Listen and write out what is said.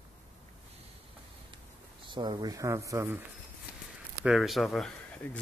So we have various other